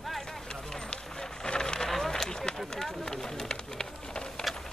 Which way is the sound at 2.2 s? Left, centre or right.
Left.